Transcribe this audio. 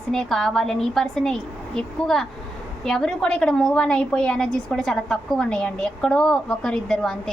పర్సనే కావాలని, ఈ పర్సనే ఎక్కువగా ఎవరు కూడా ఇక్కడ మూవ్ ఆన్ అయిపోయే ఎనర్జీస్ కూడా చాలా తక్కువ ఉన్నాయండి. ఎక్కడో ఒకరిద్దరు అంతే.